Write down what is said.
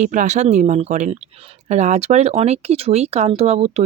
এই প্রাসাদ নির্মাণ করেন। রাজবাড়ির অনেক কিছুই কান্তবাবুর।